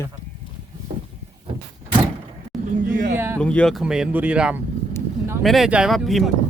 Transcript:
ลุงเยือ ลุงเยือเขมรบุรีรัมย์ ไม่แน่ใจว่าพิมพ์